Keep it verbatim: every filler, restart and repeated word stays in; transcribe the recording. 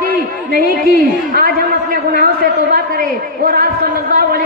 की नहीं की। आज हम अपने गुनाहों से तौबा करें और आप सल्लल्लाहु।